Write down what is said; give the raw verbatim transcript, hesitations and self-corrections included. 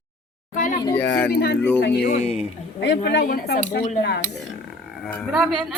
Kala ko Yan, seven hundred lang yun. Lumi. Ayan pala, one thousand plus. Grabe ang